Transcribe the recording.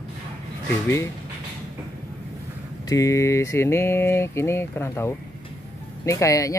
DW. Di sini ini kurang tahu. Ini kayaknya.